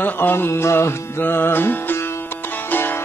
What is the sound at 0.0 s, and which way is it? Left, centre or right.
Speech, left.